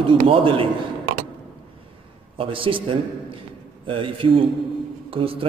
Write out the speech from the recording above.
Do modeling of a system, if you constrain